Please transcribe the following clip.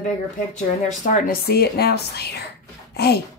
Bigger picture, and they're starting to see it now. Slater, hey.